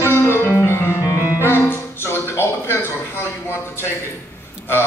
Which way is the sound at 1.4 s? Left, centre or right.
Left.